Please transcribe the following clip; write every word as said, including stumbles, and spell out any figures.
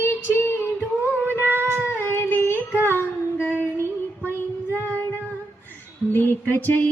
धुन, लेक अंगणी पैंजण, लेक.